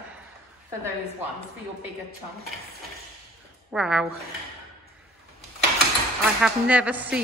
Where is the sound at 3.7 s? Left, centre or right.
Centre.